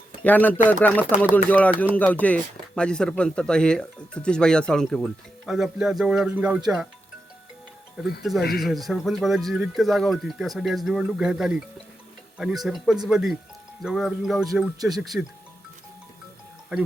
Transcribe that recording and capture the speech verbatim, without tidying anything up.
यानंतर ग्रामस्थामधून जवळ अर्जुन गावचे माजी सरपंच तथा हे सतीशभाई साळुंके बोलते. आज आपल्या जवळ अर्जुन गावच्या रिक्त जागी सरपंच पदाची रिक्त जागा होती, त्यासाठी आज निवडणूक घेण्यात आली आणि सरपंचपदी जवळ अर्जुन गावचे उच्च शिक्षित आणि.